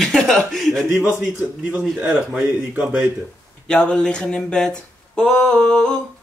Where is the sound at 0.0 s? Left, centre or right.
Centre.